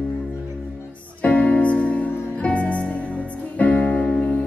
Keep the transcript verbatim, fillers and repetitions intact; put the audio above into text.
Stairs creak as I sleep, it's keeping me.